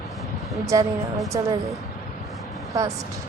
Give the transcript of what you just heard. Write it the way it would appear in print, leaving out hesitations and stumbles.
আমি জানি না, আমি চলে যাই ফার্স্ট।